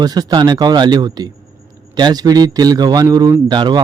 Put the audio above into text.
बसस्थानकावर आले होते. त्याचवेळी तेलगव्हाणवरून दारव्हा.